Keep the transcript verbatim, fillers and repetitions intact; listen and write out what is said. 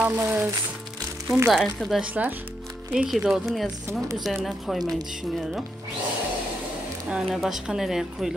Bunu da arkadaşlar iyi ki doğdun yazısının üzerine koymayı düşünüyorum. Yani başka nereye koyulur?